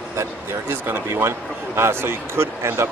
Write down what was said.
that there is going to be one. So you could end up